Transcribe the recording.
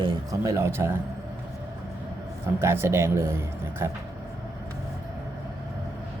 เขาไม่รอช้า ทำการแสดงเลยนะครับ